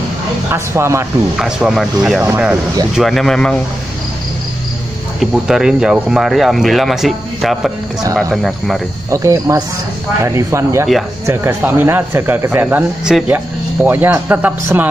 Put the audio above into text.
Aswamadu. Aswamadu ya, benar. Ya. Tujuannya memang diputerin jauh kemari, alhamdulillah masih dapat kesempatannya kemari. Oke, Mas Hanifan ya. Iya. Jaga stamina, jaga kesehatan. Sip. Ya. Pokoknya tetap semangat.